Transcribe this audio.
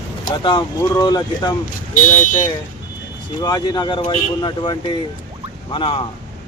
గత 3 రోజుల క్రితం ఏదైతే శివాజీనగర్ వైపు ఉన్నటువంటి మన